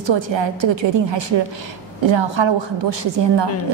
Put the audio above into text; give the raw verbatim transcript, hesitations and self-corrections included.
做起来这个决定还是让花了我很多时间的。